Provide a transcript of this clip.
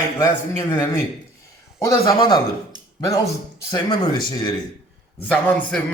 Ayıklayasın kendilerini. O da zaman alır. Ben o sevmem öyle şeyleri. Zaman sevmem.